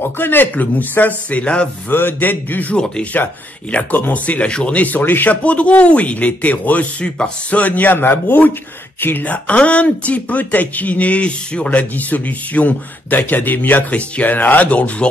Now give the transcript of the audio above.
Reconnaître, le Moussa, c'est la vedette du jour. Déjà, il a commencé la journée sur les chapeaux de roue. Il était reçu par Sonia Mabrouk, qui l'a un petit peu taquiné sur la dissolution d'Academia Christiana, dans le genre.